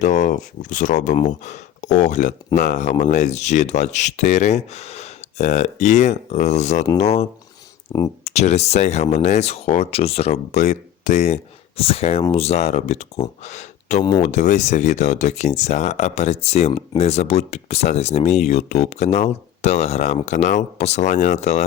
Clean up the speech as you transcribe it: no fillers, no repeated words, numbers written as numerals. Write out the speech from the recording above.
Зробимо огляд на гаманець G24 і заодно через цей гаманець хочу зробити схему заробітку. Тому дивися відео до кінця, а перед цим не забудь підписатись на мій YouTube канал, Telegram канал, посилання на Telegram.